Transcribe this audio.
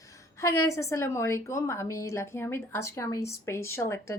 Hi guys, আসসালামু আলাইকুম। আমি লাকি হামিদ। আজকে আমি স্পেশাল একটা